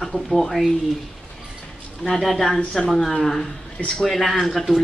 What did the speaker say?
Ako po ay nadadaan sa mga eskwelahan katulad.